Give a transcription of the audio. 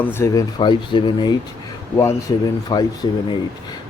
17578, 17578।